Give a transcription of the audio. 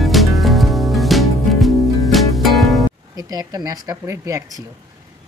এটা একটা ম্যাশ কাপড়ের ব্যাগ ছিল।